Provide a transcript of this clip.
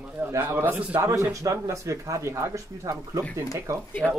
Ja, aber das ist dadurch entstanden, dass wir KDH gespielt haben, Club den Hacker.